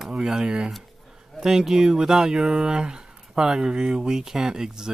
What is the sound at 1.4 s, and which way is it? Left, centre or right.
Speech, centre.